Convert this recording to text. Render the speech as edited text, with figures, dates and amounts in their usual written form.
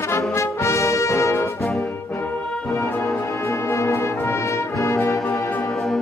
(no speech)